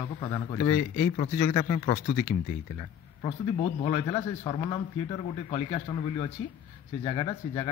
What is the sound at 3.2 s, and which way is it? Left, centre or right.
A man's voice, centre.